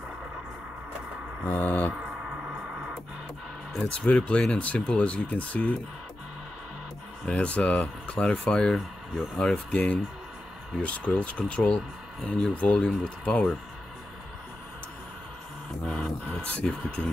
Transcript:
It's very plain and simple, as you can see. It has a clarifier, your RF gain, your squelch control, and your volume with the power. Let's see if we can